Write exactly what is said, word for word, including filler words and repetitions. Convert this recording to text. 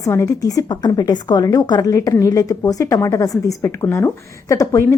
అనేది తీసి పక్కన పెట్టేసుకోవాలండి. ఒక అర లీటర్ నీళ్ళైతే పోసి టమాటా రసం తీసి పెట్టుకున్నాను. తర్వాత పొయ్యి మీద.